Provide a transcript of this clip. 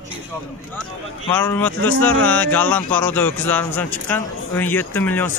Mana hurmatli do'stlar, golland paroda ho'kizlarimiz ham chiqqan 17 million.